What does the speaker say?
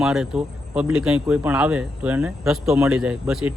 મારે તો પબ્લિક અહીં કોઈ પણ આવે તો એને રસ્તો મળી જાય, બસ.